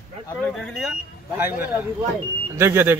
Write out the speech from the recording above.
आप लोग देख लिया, भाई देखिए देखिए।